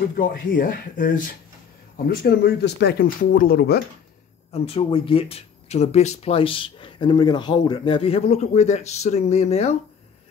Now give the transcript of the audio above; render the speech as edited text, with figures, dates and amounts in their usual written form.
We've got here is, I'm just going to move this back and forward a little bit until we get to the best place, and then we're going to hold it. Now, if you have a look at where that's sitting there now,